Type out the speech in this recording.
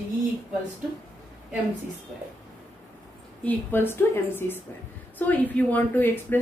E equals to mc square. E equals to mc square. So if you want to express